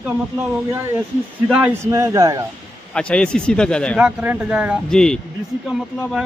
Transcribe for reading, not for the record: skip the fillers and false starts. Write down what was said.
का मतलब हो गया एसी सीधा इसमें जाएगा। अच्छा, एसी सीधा जाएगा, सीधा करंट जाएगा जी। डीसी का मतलब है।